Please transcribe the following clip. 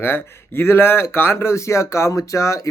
இதில் கான்ட்ரவர்சியாக காமிச்சா.